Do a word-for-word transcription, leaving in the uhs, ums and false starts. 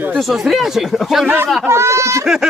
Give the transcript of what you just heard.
Ти що, зрячий?